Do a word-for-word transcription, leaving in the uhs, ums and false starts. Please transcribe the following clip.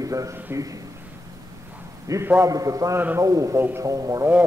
Institutions. You probably could find an old folks home or an